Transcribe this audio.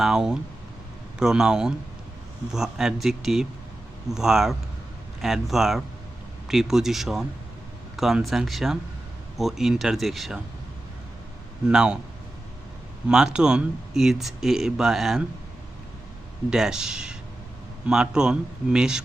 Noun, pronoun, adjective, verb, adverb, preposition, conjunction O interjection. Noun. Mutton is a বা an dash. Mutton মেষ।